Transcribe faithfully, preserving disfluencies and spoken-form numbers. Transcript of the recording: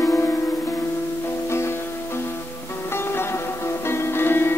(no speech)